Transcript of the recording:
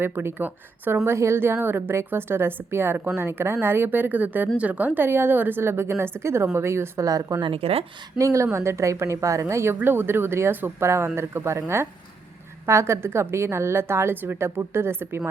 பிடிக்கும். ஸோ ரொம்ப ஹெல்த்தியான ஒரு பிரேக்ஃபாஸ்ட் ரெசிபியாக இருக்கும்னு நினைக்கிறேன். நிறைய பேருக்கு இது தெரிஞ்சிருக்கும், தெரியாத ஒரு சில பிகினர்ஸுக்கு இது ரொம்பவே யூஸ்ஃபுல்லாக இருக்கும்னு நினைக்கிறேன். நீங்களும் வந்து ட்ரை பண்ணி பாருங்கள். எவ்வளோ உதிரி உதிரியாக சூப்பராக வந்திருக்கு பாருங்கள். பார்க்கறதுக்கு அப்படியே நல்லா தாளித்து விட்ட புட்டு ரெசிபி.